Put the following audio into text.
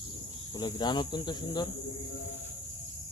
ফুলের ঘ্রাণ অত্যন্ত সুন্দর।